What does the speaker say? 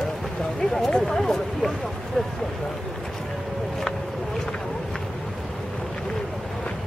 你好鬼好。